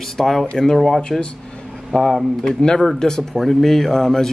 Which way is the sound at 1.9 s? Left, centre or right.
Left.